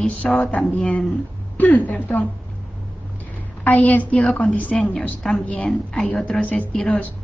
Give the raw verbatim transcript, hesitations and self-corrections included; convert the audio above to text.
Liso también, perdón. Hay estilo con diseños, también hay otros estilos.